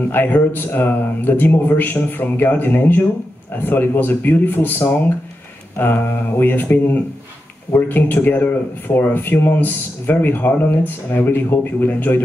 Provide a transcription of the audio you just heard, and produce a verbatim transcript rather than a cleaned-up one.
I heard um, the demo version from Guardian Angel. I thought it was a beautiful song. Uh, we have been working together for a few months very hard on it, and I really hope you will enjoy the